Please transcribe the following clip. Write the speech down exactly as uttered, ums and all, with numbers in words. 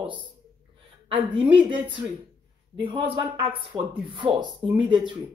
And immediately the husband asked for divorce immediately.